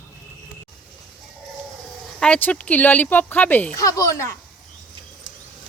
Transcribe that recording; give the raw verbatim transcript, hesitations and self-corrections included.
আরে ছুটকি, ললিপপ খাবে? খাবো না।